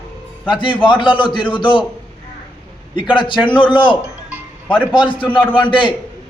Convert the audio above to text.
ప్రతి వార్డులలో తిరుగుతూ ఇక్కడ చెన్నూరులో పరిపాలిస్తున్నటువంటి